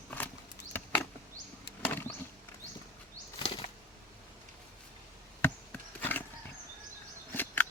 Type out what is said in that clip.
(no speech)